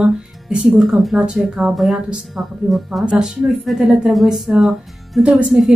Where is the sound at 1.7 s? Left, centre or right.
Centre.